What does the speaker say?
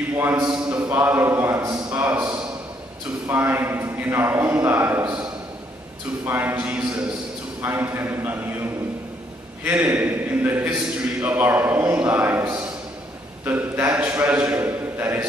The Father wants us to find in our own lives, to find Jesus, to find Him anew, hidden in the history of our own lives, that treasure that is